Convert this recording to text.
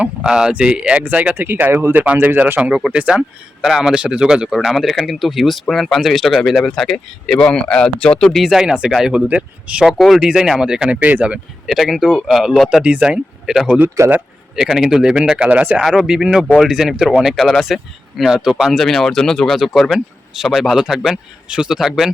যে এক জায়গা থেকেই গায়ে হলুদের পাঞ্জাবি যারা সংগ্রহ করতে চান তারা আমাদের সাথে যোগাযোগ করবেন। আমাদের এখানে কিন্তু হিউজ পরিমাণ পাঞ্জাবি স্টক অ্যাভেলেবেল থাকে এবং যত ডিজাইন আছে গায়ে হলুদের সকল ডিজাইন আমাদের এখানে পেয়ে যাবেন। এটা কিন্তু লতা ডিজাইন, এটা হলুদ কালার, এখানে কিন্তু লেভেন্ডার কালার আছে, আরও বিভিন্ন বল ডিজাইনের ভিতরে অনেক কালার আছে। তো পাঞ্জাবি নেওয়ার জন্য যোগাযোগ করবেন। সবাই ভালো থাকবেন, সুস্থ থাকবেন।